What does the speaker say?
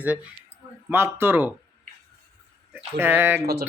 মাত্র এক।